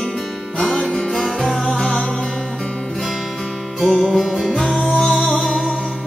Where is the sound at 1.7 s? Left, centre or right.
Centre.